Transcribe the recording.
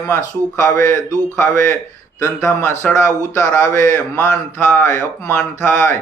એમાં સુખ આવે, દુઃખ આવે, ધંધામાં સડાવ ઉતાર આવે, માન થાય, અપમાન થાય.